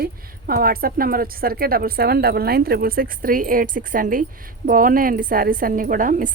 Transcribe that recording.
మా WhatsApp number వచ్చేసరికి 7799666386 అండి. బాగున్నాయండి శారీస్ అన్నీ కూడా. మిస్.